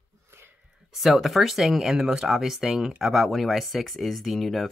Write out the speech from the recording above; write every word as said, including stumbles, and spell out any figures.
So the first thing and the most obvious thing about One U I six is the new